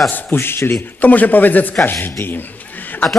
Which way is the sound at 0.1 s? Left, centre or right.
Left.